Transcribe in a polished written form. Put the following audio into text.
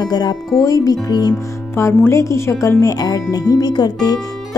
अगर आप कोई भी क्रीम फार्मूले की शक्ल में ऐड नहीं भी करते।